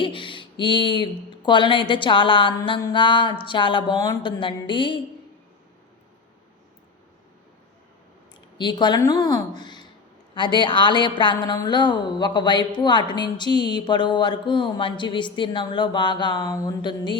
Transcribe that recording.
ఈ కొలను అయితే చాలా అందంగా చాలా బాగుంటుందండి. ఈ కొలను అదే ఆలయ ప్రాంగణంలో ఒకవైపు అటు నుంచి ఈ పొడవు వరకు మంచి విస్తీర్ణంలో బాగా ఉంటుంది.